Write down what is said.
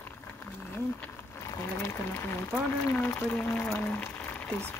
Ayan. Ilagay ko na po yung powder na pwede 1 teaspoon.